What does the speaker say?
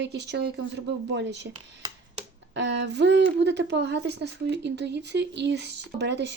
Якийсь чоловік вам зробив боляче. Ви будете полагатись на свою інтуїцію і оберете.